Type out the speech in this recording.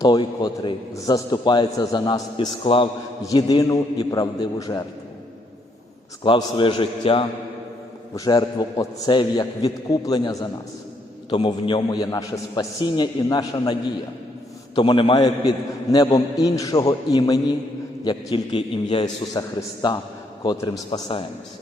Той, котрий заступається за нас і склав єдину і правдиву жертву. Склав своє життя в жертву Отцеві як відкуплення за нас. Тому в ньому є наше спасіння і наша надія. Тому немає під небом іншого імені, як тільки ім'я Ісуса Христа, котрим спасаємося.